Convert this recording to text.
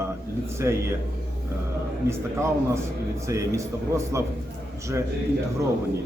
Ліцеї міста Каунас і ліцеї міста Вроцлав вже інтегровані.